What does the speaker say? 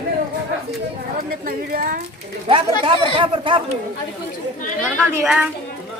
Paper paper paper paper. వెనకాల తీవా.